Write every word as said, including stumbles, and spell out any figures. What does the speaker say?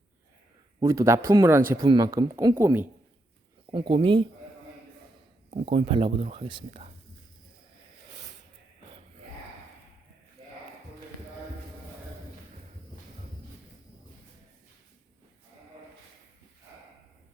우리 또 납품을 하는 제품인 만큼 꼼꼼히 꼼꼼히 꼼꼼히 발라보도록 하겠습니다.